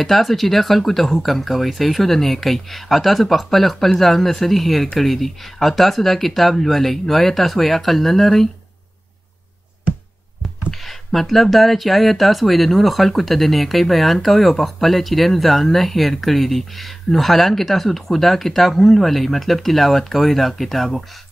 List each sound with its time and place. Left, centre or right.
0.0 s speech: centre
10.7 s speech: centre